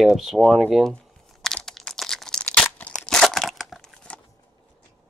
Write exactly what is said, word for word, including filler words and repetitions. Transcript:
Caleb Swann again.